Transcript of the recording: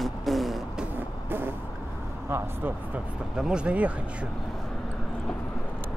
А, стоп, стоп, стоп. Да можно ехать, что?